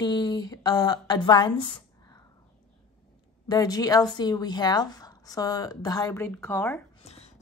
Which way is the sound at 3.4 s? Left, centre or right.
Centre.